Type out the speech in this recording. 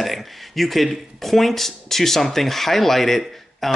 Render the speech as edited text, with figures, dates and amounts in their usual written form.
You could point to something, highlight it.